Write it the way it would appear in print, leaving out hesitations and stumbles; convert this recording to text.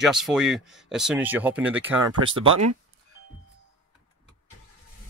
Just for you as soon as you hop into the car and press the button.